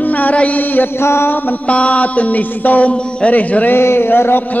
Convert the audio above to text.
អរិយធម៌បន្តទៅនេះសូមរិះរេរក។